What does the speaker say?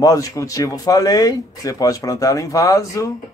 Modo de cultivo falei, você pode plantar ela em vaso.